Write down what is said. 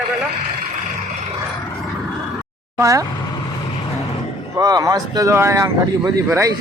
પેલા. વાહ, મસ્ત. જો અહીંયા ગાડીઓ બધી ભરાઈ.